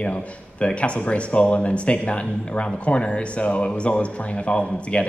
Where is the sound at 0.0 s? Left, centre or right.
Left.